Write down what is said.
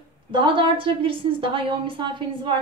Daha da artırabilirsiniz. Daha yoğun misafiriniz var.